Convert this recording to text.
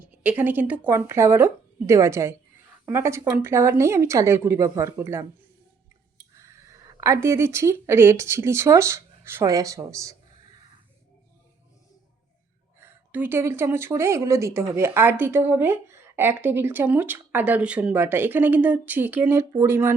এখানে কিন্তু কর্নফ্লাওয়ারও দেওয়া যায়। আমার কাছে কর্নফ্লাওয়ার নেই, আমি চালের গুঁড়ি ব্যবহার করলাম। আর দিয়ে দিচ্ছি red chilli sauce, soya sauce. 2 table চামচ করে এগুলো দিতে হবে। আর দিতে হবে 1 টেবিল চামচ আদা রসুন বাটা। এখানে কিন্তু চিকেনের পরিমাণ।